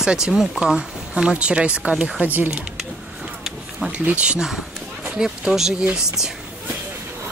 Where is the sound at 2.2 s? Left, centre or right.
Right.